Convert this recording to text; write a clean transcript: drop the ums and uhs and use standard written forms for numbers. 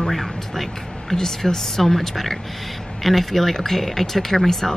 Around. Like, I just feel so much better. And I feel like, okay, I took care of myself.